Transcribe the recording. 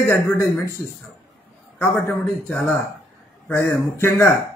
Advertisements ఇస్తారు. కాబట్టి ఏమంటే చాలా ముఖ్యంగా.